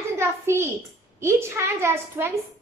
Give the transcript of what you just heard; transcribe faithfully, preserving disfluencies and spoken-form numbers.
And our feet. Each hand has twenty.